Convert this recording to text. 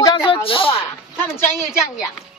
刚说的话，他们专业这样养。